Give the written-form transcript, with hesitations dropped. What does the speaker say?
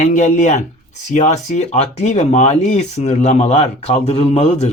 Engelleyen siyasi, adli ve mali sınırlamalar kaldırılmalıdır.